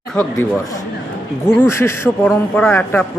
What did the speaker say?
শিক্ষক দিবস, গুরু শিষ্য পরম্পরা একটা।